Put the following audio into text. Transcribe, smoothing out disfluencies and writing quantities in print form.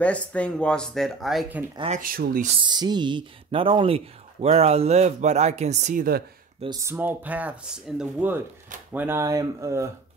Best thing was that I can actually see not only where I live, but I can see the small paths in the wood when I am.